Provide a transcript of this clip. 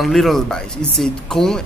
Little advice. Is it con.